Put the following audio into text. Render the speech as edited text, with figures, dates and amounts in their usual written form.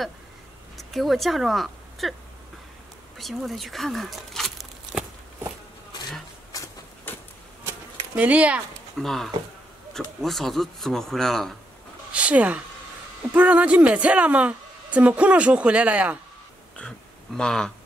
给我嫁妆，这不行，我得去看看。美丽。妈，这我嫂子怎么回来了？是呀，我不是让她去买菜了吗？怎么空着手回来了呀？这妈。